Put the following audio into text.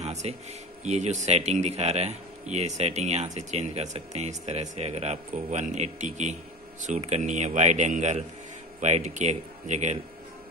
यहाँ से ये जो सेटिंग दिखा रहा है, ये सेटिंग यहाँ से चेंज कर सकते हैं इस तरह से। अगर आपको 180 की शूट करनी है, wide angle, wide के जगह।